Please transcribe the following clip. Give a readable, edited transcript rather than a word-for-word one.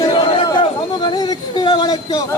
சமூக நீதிக்கு வீர வணக்கம்.